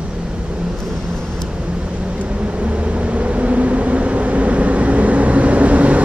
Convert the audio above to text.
(no speech)